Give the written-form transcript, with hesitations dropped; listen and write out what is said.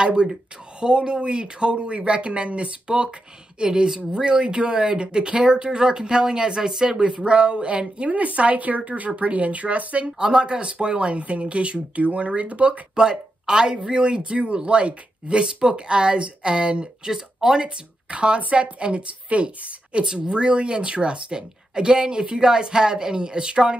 I would totally, totally recommend this book. It is really good. The characters are compelling, as I said, with Ro, and even the side characters are pretty interesting. I'm not going to spoil anything in case you do want to read the book, but I really do like this book as an just on its concept and its face. It's really interesting. Again, if you guys have any astronomy